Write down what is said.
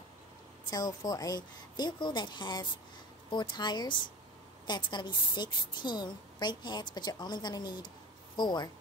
So for a vehicle that has 4 tires, that's going to be 16 brake pads, but you're only going to need 4.